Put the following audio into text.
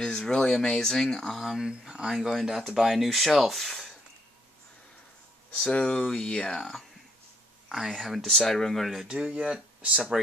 It is really amazing. I'm going to have to buy a new shelf. So yeah, I haven't decided what I'm going to do yet. Separate.